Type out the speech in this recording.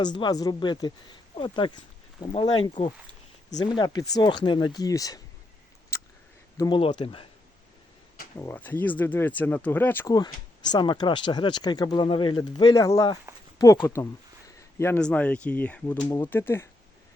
Раз-два зробити. Отак помаленьку. Земля підсохне, надіюсь, домолотим. От. Їздив дивитися на ту гречку. Сама краща гречка, яка була на вигляд, вилягла покотом. Я не знаю, як її буду молотити.